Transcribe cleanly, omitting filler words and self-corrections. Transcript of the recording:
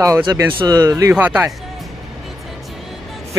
到这边是绿化带。